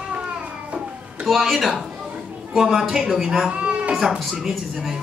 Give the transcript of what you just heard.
Tua in ah kuama theih lo in ah zang sin hi ci zen ahi.